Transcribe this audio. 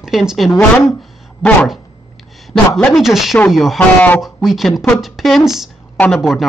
pins in one board. Now, let me just show you how we can put pins on a board. Now,